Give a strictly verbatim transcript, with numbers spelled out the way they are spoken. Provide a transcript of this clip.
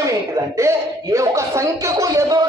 ఏంటిదంటే ఏ ఒక సంఖ్యకు ఎదురు.